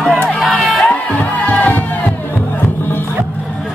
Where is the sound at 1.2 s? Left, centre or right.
Left.